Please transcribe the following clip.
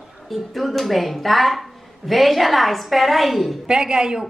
E tudo bem, tá? Veja lá, espera aí. Pega aí o